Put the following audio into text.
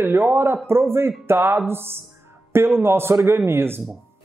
Melhor aproveitados pelo nosso organismo.